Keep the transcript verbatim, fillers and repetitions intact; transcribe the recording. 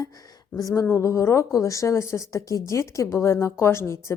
З минулого року лишились ось такі дітки, були на кожній цибулині.